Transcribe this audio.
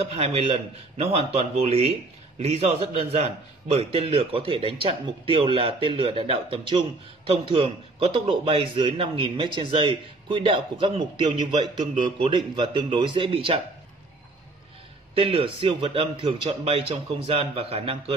Gấp 20 lần, nó hoàn toàn vô lý. Lý do rất đơn giản, bởi tên lửa có thể đánh chặn mục tiêu là tên lửa đạn đạo tầm trung, thông thường có tốc độ bay dưới 5.000 m trên giây, quỹ đạo của các mục tiêu như vậy tương đối cố định và tương đối dễ bị chặn. Tên lửa siêu vượt âm thường chọn bay trong không gian và khả năng cơ.